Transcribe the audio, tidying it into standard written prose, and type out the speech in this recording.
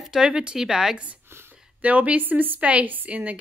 Leftover tea bags. There will be some space in the